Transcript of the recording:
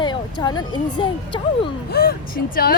저는 인생 처음. 진짜요?